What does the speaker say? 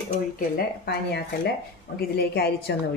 ഒഴിക്കല്ലേ, പാനിയാക്കല്ലേ, നമുക്കിതിലേക്ക് അരിച്ചൊന്ന്.